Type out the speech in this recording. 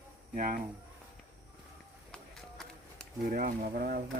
యానం. మీరే అమలాపురం వెళ్తున్నారు.